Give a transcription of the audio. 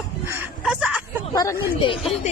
Asa? Parang hindi. Hindi.